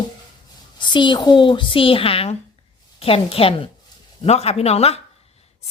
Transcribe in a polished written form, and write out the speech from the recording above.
สี่คู่สี่หาง แข่นแข่นเนาะค่ะพี่น้องเนาะ